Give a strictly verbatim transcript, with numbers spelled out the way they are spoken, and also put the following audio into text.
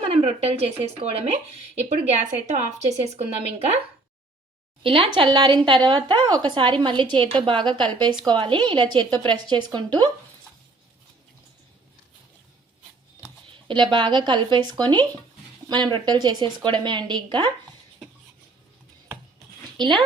మనం రొట్టెలు చేసేసుకోవడమే. ఇప్పుడు గ్యాస్ అయితే ఆఫ్ చేసేసుకుందాం. ఇంకా ఇలా చల్లారిన తర్వాత ఒకసారి మళ్ళీ చేత్తో బాగా కలిపేసుకోవాలి. ఇలా చేత్తో ప్రెస్ చేసుకుంటూ ఇలా బాగా కలిపేసుకొని మనం రొట్టెలు చేసేసుకోవడమే అండి. ఇంకా ఇలా.